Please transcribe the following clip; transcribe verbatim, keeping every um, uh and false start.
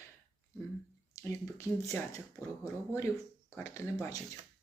Якби кінця цих переговорів карти не бачать.